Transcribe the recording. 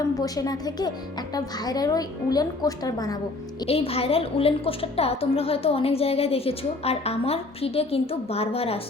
বসে না থেকে একটা ভাইরাল ওই উলেন কোস্টার বানাবো। এই ভাইরাল উলেন কোস্টারটা তোমরা হয়তো অনেক জায়গায় দেখেছো, আর আমার ফিডে কিন্তু বারবার আসে।